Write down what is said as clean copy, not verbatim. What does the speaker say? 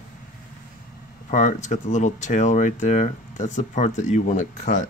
Part, it's got the little tail right there. That's the part that you want to cut.